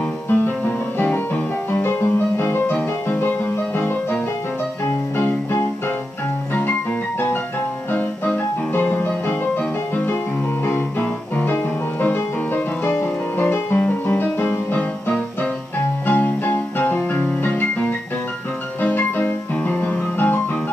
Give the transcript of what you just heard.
(no speech)